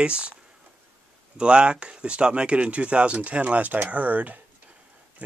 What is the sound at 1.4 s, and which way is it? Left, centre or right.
Speech, centre.